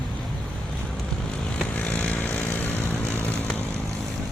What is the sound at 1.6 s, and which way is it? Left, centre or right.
Vehicle, centre.